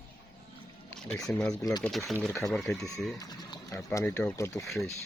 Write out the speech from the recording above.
দেখছেন মাছগুলা কত সুন্দর খাবার খাইতেছে, আর পানিটাও কত ফ্রেশ।